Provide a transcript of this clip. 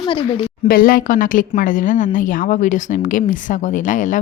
ಮರಿಬೇಡಿ. Bell ಐಕಾನ್ನ click ಮಾಡೋದ್ರಿಂದ ನನ್ನ ಯಾವ ವೀಡಿಯೋಸ್ ನಿಮಗೆ ಮಿಸ್ ಆಗೋದಿಲ್ಲ. ಎಲ್ಲ.